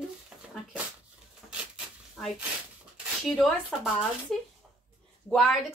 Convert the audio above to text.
Aqui, ó. Aí, tirou essa base, guarda.